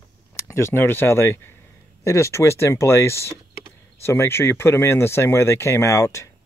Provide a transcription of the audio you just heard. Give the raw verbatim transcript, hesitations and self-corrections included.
Just notice how they, they just twist in place. So make sure you put them in the same way they came out.